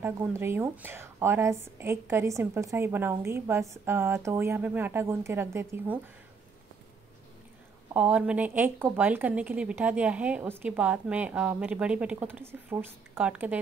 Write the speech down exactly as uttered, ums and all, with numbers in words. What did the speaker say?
आटा गूंद रही हूँ और आज एक करी सिंपल सा ही बनाऊंगी बस। आ, तो यहाँ पे मैं आटा गूंद के रख देती हूँ और मैंने एग को बॉईल करने के लिए बिठा दिया है। उसके बाद मैं आ, मेरी बड़ी बेटी को थोड़ी सी फ्रूट्स काट के दे।